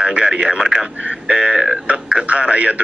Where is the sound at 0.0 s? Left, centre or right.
Centre.